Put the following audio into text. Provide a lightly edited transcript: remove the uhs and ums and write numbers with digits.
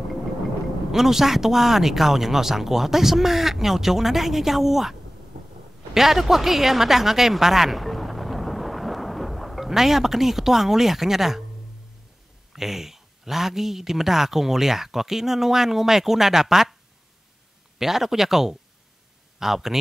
Ngenusah tua nikau nya enggau sangkuh utai semak nya uchu nadai nya jauh. Pia deh ku aki iya madah ngagai Emparan. Enda iya baka ni ketua ngulih ke nya dah. Eh, lagi di meda aku ngulih ku aki ne nuan ngumbai aku enda dapat. Pia deh ku jaku. Au baka ni.